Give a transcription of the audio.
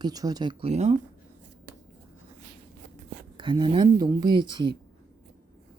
이렇게 주어져 있고요. 가난한 농부의 집.